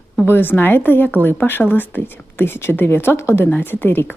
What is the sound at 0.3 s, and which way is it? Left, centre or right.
Speech, left.